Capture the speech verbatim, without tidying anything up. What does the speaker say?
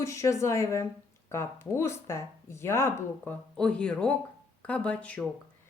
Що зайве? Капуста, яблуко, огірок, кабачок.